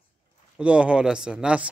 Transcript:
Xudo xolasa, nasib.